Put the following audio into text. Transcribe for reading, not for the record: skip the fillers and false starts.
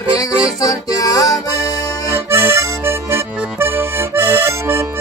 Regresarte a ver.